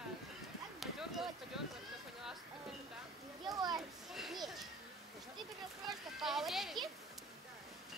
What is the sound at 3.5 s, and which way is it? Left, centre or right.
Children playing, centre.